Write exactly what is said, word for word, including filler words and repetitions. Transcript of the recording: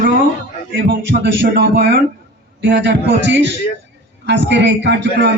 এবং সদস্য নবায়ন দুই হাজার পঁচিশ আজকের এই কার্যক্রম।